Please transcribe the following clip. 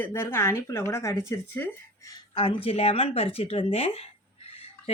இந்த இருக்க அனுப்பில் கூட கடிச்சிருச்சு. 5 லெமன் பறிச்சிட்டு வந்தேன்.